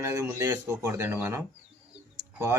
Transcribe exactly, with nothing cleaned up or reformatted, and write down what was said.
అనేది ముందే వేసుకోకూడదండి మనం. పాలు.